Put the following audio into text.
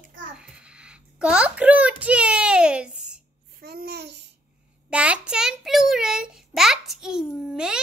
Cockroaches. Finish. That's in plural. That's amazing.